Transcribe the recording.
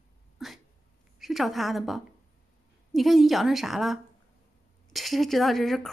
是找他的不？你看你咬成啥了？这是知道这是。